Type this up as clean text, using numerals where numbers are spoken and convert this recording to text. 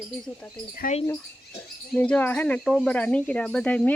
બીજું તો કંઈ થાય ન. ને જો આ હે ને ટોબરા નીકળ્યા બધા.